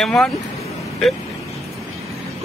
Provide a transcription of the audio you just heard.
Emon.